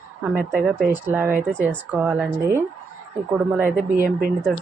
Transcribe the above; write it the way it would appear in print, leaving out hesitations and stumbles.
మెత్తగా పేస్ట్ లాగా అయితే చేసుకోవాలండి. ఈ కుడుములు అయితే బియ్యం పిండితో.